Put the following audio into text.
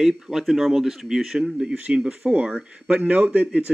Like the normal distribution that you've seen before, but note that it's a